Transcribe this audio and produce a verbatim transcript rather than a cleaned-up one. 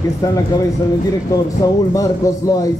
Que está en la cabeza del director Saúl Marcos Loaiza.